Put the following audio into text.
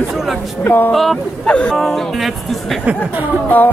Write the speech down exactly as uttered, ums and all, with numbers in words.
So lange gespielt. Oh. Letztes.